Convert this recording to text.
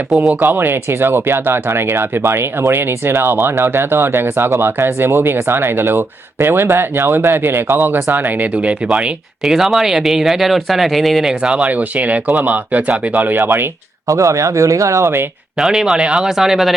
ပိုမိုကောင်းမွန်တဲ့ခြေစွမ်းကိုပြသထားနိုင်ခဲ့တာဖြစ်ပါတယ်။အမိုရင်ရဲ့နည်းစနစ်လက်အောက်မှာနောက်တန်းသုံးယောက်တန်းကစားကွက်မှာခံစစ်မှူးအဖြစ်ကစားနိုင်သလိုဘယ်ဝင်းဘက်ညာဝင်းဘက်အဖြစ်လည်းကောင်းကောင်းကစားနိုင်တဲ့သူလည်းဖြစ်ပါတယ်။ဒီကစားသမားတွေအပြင် United တို့ဆက်လက်ထိန်းသိမ်းတဲ့ကစားသမားတွေကိုရှင်းလဲကွန်မန့်မှာပြောကြားပေးသွားလို့ရပါတယ်။ဟုတ်ကဲ့ပါဗျာ၊ဗီဒီယိုလေးကတော့ပါပဲ။နောက်နေ့မှာလည်းအားကစားနဲ့ပတ်သက်